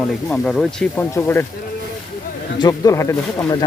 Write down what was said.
আলাইকুম। আমরা রয়েছি পঞ্চগড়ের জগদল হাটে। দর্শক, আমরা।